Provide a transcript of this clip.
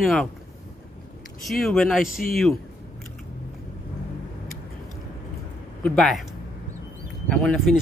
Out. See you when I see you. Goodbye. I'm gonna finish.